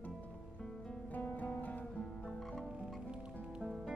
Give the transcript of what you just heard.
(no speech)